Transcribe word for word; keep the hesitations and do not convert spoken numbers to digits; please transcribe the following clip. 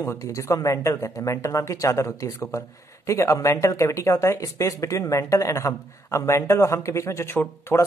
होती है जिसको हम मेंटल कहते हैं, मेंटल नाम की चादर होती है इसके ऊपर, ठीक है। अब मेंटल कैविटी क्या होता है, space between mantle and hump. अब मेंटल और हम्प के बीच में जो थोड़ा।